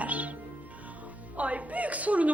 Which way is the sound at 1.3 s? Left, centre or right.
Right.